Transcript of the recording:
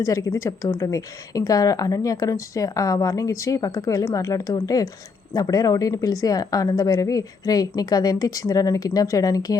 జరిగింది చెప్తూ ఉంటుంది. ఇంకా అనన్య అక్కడ నుంచి ఆ వార్నింగ్ ఇచ్చి పక్కకు వెళ్ళి మాట్లాడుతూ ఉంటే అప్పుడే రౌడీని పిలిచి ఆనందభైరవి, రేయ్ నీకు అది ఎంత ఇచ్చిందిరా నన్ను కిడ్నాప్ చేయడానికి?